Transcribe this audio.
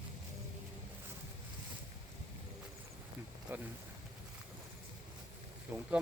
ต้น สูงท่วม